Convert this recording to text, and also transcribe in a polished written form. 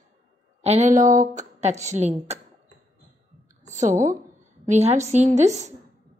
Analog Touchlink. So we have seen this.